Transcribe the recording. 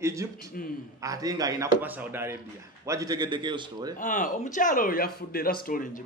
Egypt, ate ng'alina kuba Saudi Arabia. Wagitegeddeko eyo story? Ah, omukyala oyo yafudde era story.